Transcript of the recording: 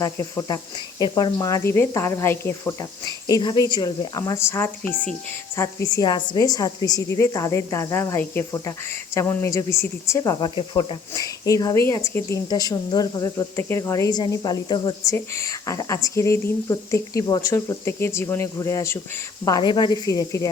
দাদাকে ফোঁটা, এরপর মা দিবে তার ভাইকে ফোঁটা। এইভাবেই চলবে। আমার সাত পিসি, সাত পিসি আসবে, সাত পিসি দিবে তাদের দাদা ভাইকে ফোঁটা, যেমন মেজো পিসি দিচ্ছে বাবাকে ফোঁটা। এইভাবেই আজকের দিনটা সুন্দরভাবে প্রত্যেকের ঘরেই জানি পালিত হচ্ছে। আর আজকের এই দিন প্রত্যেকটি বছর প্রত্যেকের জীবনে ঘুরে আসুক, বারে বারে ফিরে ফিরে।